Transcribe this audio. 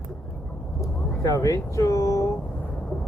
자, 왼쪽.